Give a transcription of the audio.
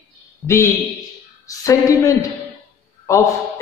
The sentiment of